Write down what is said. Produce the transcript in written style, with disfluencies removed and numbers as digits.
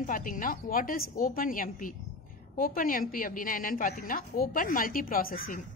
பார்த்தீங்கன்னா, what is open MP? Open MP அப்படின்னா என்னன்னு பார்த்தீங்கன்னா, open multi processing.